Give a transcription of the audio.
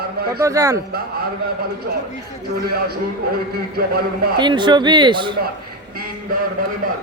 কত যান? 320।